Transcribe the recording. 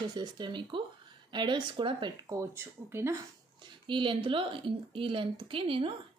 చేసేస్తే మీకు అడల్ట్స్ కూడా పెట్టుకోవచ్చు, ఓకేనా. ఈ లెంత్కి నేను